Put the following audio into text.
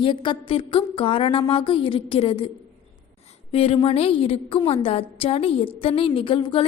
இயக்கத்திற்கும் காரணமாக இருக்கிறது. வெறுமனே இருக்கும் அந்த அச்சாணி எத்தனை நிகழ்வுகளை.